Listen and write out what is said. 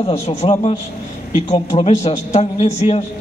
Soflamas y con promesas tan necias.